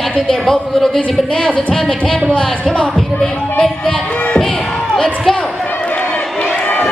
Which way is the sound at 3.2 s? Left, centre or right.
Centre.